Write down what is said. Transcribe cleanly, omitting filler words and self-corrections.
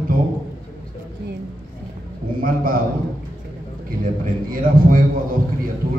Un malvado que le prendiera fuego a dos criaturas.